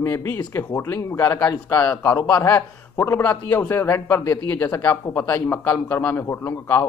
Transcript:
में भी इसके होटलिंग वगैरह का इसका कारोबार है। होटल बनाती है, उसे रेंट पर देती है। जैसा कि आपको पता है मक्का मुकर्रमा में होटलों का